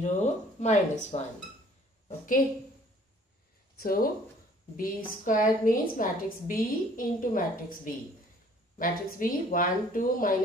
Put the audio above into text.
0, -1. Okay. So B square means matrix B into matrix B. Matrix B 1, 2,